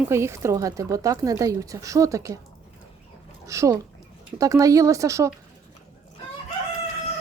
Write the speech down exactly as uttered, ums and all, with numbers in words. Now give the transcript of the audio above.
Їх трогати, бо так не даються. Що таке? Що? Так наїлося, що.